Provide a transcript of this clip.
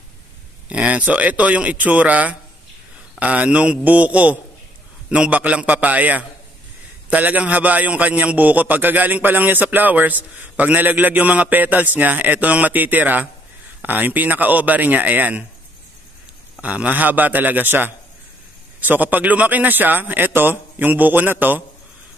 Ayan. So ito yung itsura nung buko nung baklang papaya. Talagang haba yung kanyang buko. Pagkagaling pa lang niya sa flowers, pag nalaglag yung mga petals niya, ito yung matitira. Yung pinaka-ovary niya, ayan. Mahaba talaga siya. So kapag lumaki na siya, ito, yung buko na to,